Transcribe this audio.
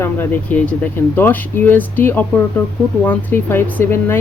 আমরা দেখি, এই যে দেখেন 10 USD operator code 13579।